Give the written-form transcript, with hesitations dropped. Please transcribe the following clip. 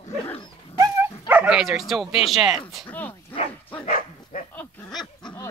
You guys are so vicious.